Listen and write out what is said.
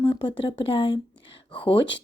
Ми потрапляємо. Хоч.